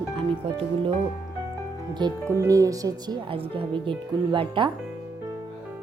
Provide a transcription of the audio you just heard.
আমি কতগুলো ঘেটকুল নিয়ে এসেছি, আজকে হবে ঘেটকুল বাটা।